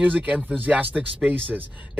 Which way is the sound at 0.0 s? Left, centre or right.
Right.